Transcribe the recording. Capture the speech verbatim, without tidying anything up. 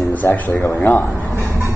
Is actually going on.